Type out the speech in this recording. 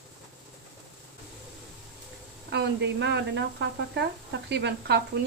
ئەوەندەی ماوە لە ناو قاپەکە تقریبا قاپ و.